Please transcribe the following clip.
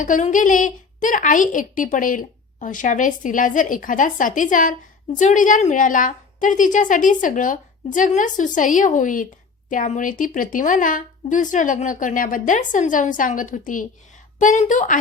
करून गेले तर आई एकटी पडेल. अशा वेळेस तिला जर एखादा साथीदार, जोडीदार मिळाला तर तिच्यासाठी सगळं जगणं सुसह्य होईल. त्यामुळे ती प्रतिमाला दुसरं लग्न करण्याबद्दल समजावून सांगत होती. परंतु.